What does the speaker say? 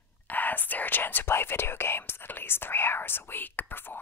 Surgeons who play video games at least 3 hours a week perform.